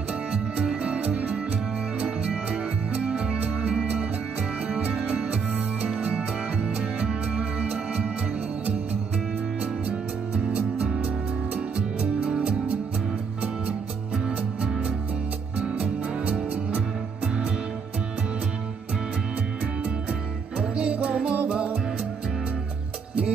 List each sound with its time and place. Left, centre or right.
0.8 s music: right
11.7 s music: right
14.1 s music: centre
19.6 s music: right